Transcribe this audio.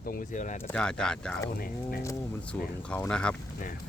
ตรงไปเสียอะไร จ้าจ้าจ้า โอ้ โอ้ เนี่ย มันสูตรของเขานะครับ เนี่ย